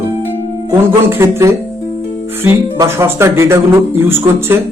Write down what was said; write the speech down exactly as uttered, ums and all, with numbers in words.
কোন কোন ক্ষেত্রে ফ্রি বা সস্তা ডেটাগুলো ইউজ করছে।